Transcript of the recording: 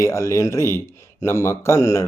ಅಲ್ಲೇನ್ರಿ ನಮ್ಮ ಕನ್ನಡ.